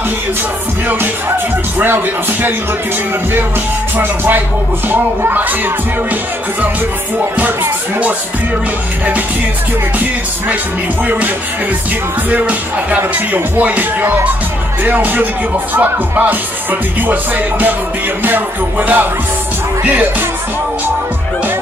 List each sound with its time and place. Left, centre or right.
4.0 s music: right
11.1 s speech: right
14.8 s music: right